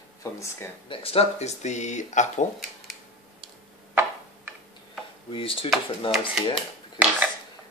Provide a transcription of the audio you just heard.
from the skin. Next up is the apple. We use two different knives here because